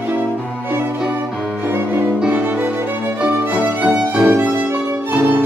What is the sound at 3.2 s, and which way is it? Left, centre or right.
Music, centre.